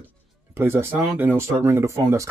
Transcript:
It plays that sound and it'll start ringing the phone. That's